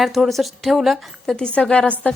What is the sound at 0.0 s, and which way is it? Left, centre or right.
A woman's voice, centre.